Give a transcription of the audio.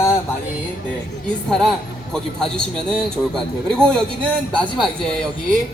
많이 네, 인스타랑 거기 봐주시면 좋을 것 같아요. 그리고 여기는 마지막 이제 여기.